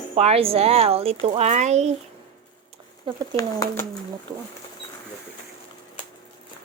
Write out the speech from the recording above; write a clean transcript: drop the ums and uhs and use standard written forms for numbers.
Parcel. Ito ay dapat tinanggal mo to.